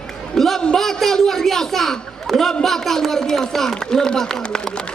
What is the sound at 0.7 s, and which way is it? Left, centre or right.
A man's voice, centre.